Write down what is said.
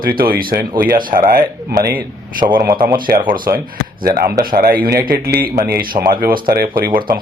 একত্রিত হইছেন, অইয়া সারায় মানে সবর মতামত শেয়ার করছইন যেন আমরা সারা ইউনাইটেডলি মানে এই সমাজ ব্যবস্থারে পরিবর্তন।